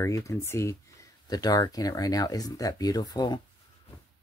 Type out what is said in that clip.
You can see the dark in it right now. Isn't that beautiful?